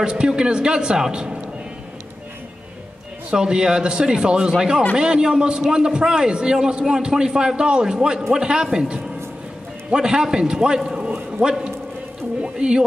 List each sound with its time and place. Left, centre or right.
0.0 s a man's voice: right
3.3 s a man's voice: centre
9.8 s a man's voice: centre
10.9 s a sound: right
11.3 s a man's voice: centre